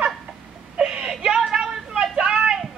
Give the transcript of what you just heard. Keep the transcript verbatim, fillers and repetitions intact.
Yo, that was my time!